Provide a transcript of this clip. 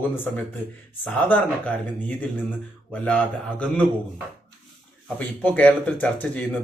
പോകുന്ന സമയത്ത് സാധാരണക്കാരന് നീതിയിൽ നിന്ന് വല്ലാതെ അകന്നു പോകുന്നു. അപ്പോൾ ഇപ്പോൾ കേരളത്തിൽ ചർച്ച ചെയ്യുന്നത്.